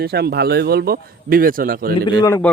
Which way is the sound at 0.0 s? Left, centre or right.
Right.